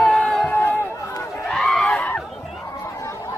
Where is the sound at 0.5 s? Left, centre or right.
Left.